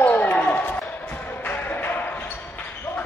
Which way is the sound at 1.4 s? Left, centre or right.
Left.